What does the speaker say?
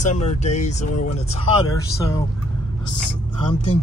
Summer days or when it's hotter. So I'm thinking.